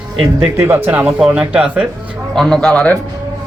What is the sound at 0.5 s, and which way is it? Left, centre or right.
Speech, right.